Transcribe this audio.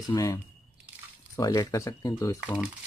इसमें soil add कर सकते हैं। तो इसको हम।